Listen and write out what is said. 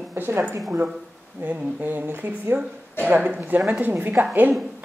Es el artículo en egipcio, literalmente significa el.